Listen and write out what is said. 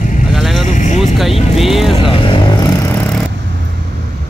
A galera do Fusca aí em peso, ó.